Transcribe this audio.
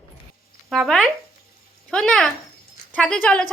বাবান শোনা, ছাদে চলো।